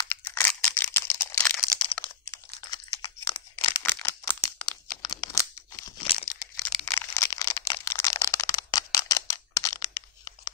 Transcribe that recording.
(no speech)